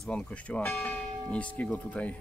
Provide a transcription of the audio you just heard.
Dzwon kościoła miejskiego tutaj.